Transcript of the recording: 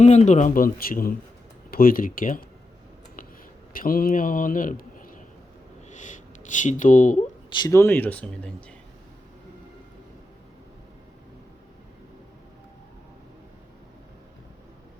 평면도를 한번 지금 보여드릴게요. 평면을 지도는 이렇습니다. 이제.